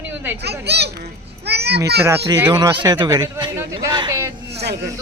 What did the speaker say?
येऊन जायचे घरी. मी तर रात्री 2 वाजता येतो घरी. तब्येत बरी नव्हती तेव्हा ते.